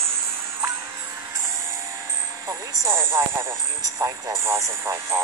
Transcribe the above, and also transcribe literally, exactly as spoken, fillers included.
Elisa and I had a huge fight that wasn't my fault.